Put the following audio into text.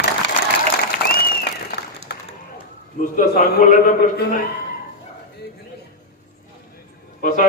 नुसतं सांगोल्याचा प्रश्न नाही. पसार.